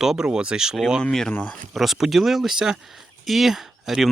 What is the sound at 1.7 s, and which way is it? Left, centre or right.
Speech, centre.